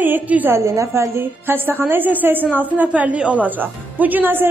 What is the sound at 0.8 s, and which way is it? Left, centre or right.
A woman's voice, right.